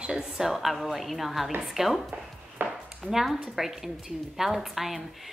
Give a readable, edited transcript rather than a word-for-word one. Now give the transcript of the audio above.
So I will let you know how these go. Now to break into the palettes, I am